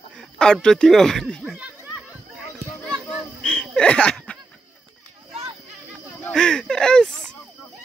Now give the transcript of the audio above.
Out to tinga mari. Yes.